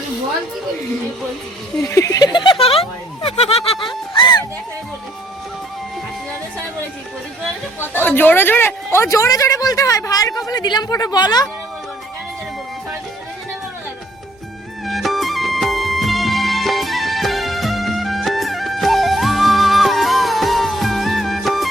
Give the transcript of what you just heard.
বল কি বলবি? ও জোরে জোরে, ও জোরে জোরে বলতে হয়। ভাইয়ের কপালে দিলাম ফটো, বলো।